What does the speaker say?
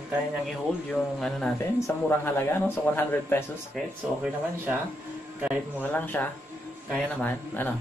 Kaya niyang i-hold yung ano natin sa murang halaga, no? So 100 pesos. Okay? So okay naman siya. Kahit mura lang siya, kaya naman, ano.